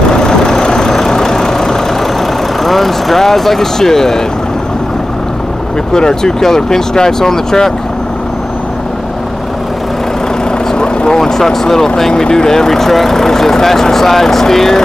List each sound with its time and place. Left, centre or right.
0.1 s vehicle: centre
2.6 s speech: centre
5.9 s speech: centre
10.7 s vehicle: left
11.1 s speech: centre